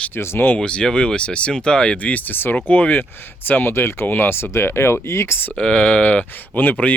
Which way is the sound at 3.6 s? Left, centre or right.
Left.